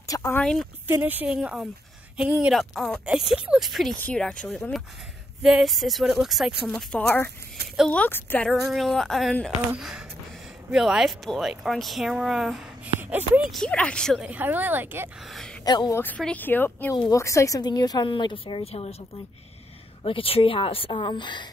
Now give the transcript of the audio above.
I'm finishing hanging it up. I think it looks pretty cute, actually. This is what it looks like from afar. It looks better in real life, but like on camera, it's pretty cute actually. I really like it. It looks pretty cute. It looks like something you would find in like a fairy tale or something, like a tree house.